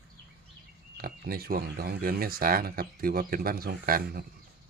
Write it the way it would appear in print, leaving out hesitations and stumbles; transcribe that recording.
ครับในช่วงของเดือนเมษายนนะครับ ถือว่าเป็นวันสงกรานต์ครับ